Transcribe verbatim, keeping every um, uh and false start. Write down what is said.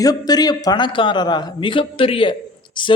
மிகப்பெரிய பணக்காரராக, மிகப்பெரிய.